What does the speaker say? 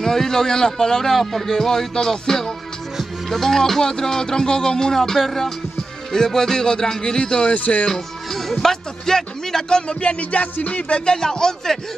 No hilo bien las palabras porque voy todo ciego. Te pongo a cuatro, tronco como una perra. Y después digo, tranquilito ese ego. Basta ciego, mira cómo viene ya sin nivel de la 11.